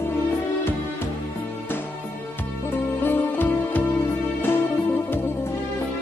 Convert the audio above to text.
(no speech)